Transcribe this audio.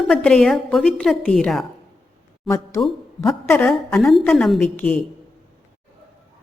ತುಂಗಭದ್ರೆಯ ಪವಿತ್ರ ತೀರ ಮತ್ತು ಭಕ್ತರ ಅನಂತ ನಂಬಿಕೆ.